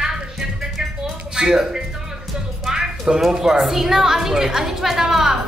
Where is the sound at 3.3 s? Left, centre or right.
Centre.